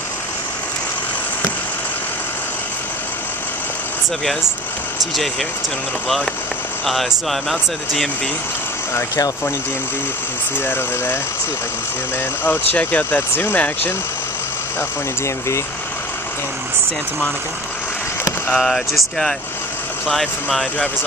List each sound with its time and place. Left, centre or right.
6.9 s speech: centre
10.6 s speech: left
12.4 s speech: left
14.8 s speech: left
18.5 s speech: centre